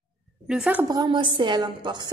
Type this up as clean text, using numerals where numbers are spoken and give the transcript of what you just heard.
Le verbe ramasser à l'imparfait.